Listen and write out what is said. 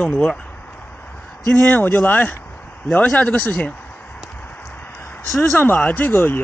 中毒了。今天我就来聊一下这个事情。事实上吧，这个也。